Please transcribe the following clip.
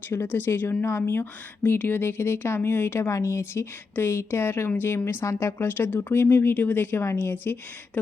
তো সেই জন্য আমিও ভিডিও দেখে দেখে আমিও এইটা বানিয়েছি। তো এইটার যে সান্তাক্লজটা দুটোই আমি ভিডিও দেখে বানিয়েছি। তো।